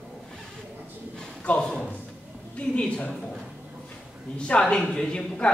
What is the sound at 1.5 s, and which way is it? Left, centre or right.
A woman's voice, centre.